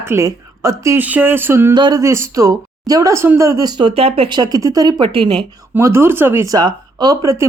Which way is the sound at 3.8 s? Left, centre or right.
Right.